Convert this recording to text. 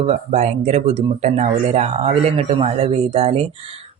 ഭയങ്കര ബുദ്ധിമുട്ട് തന്നെ ആവില്ലേ രാവിലെ ഇങ്ങോട്ട് മഴ പെയ്താൽ.